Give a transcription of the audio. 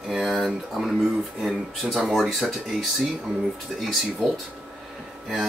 And I'm going to move in, since I'm already set to AC, I'm going to move to the AC volt. And